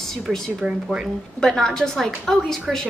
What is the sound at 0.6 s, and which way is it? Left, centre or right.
Speech, centre.